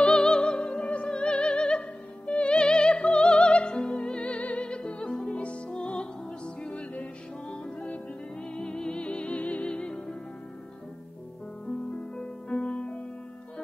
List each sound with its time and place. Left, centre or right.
0.0 s music: centre
12.2 s music: left